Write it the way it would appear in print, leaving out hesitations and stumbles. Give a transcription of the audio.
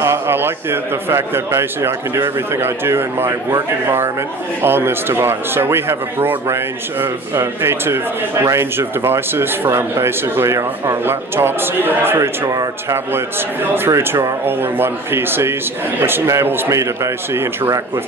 I like the fact that basically I can do everything I do in my work environment on this device. So we have a broad range of ATIV range of devices, from basically our laptops through to our tablets through to our all-in-one PCs, which enables me to basically interact with